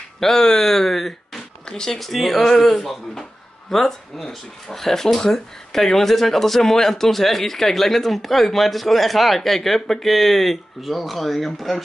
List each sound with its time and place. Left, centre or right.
0.2 s speech: centre
1.7 s speech: centre
2.0 s speech: centre